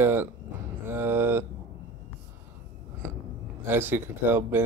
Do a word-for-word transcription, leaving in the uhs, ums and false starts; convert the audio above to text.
Uh, as you can tell, Ben.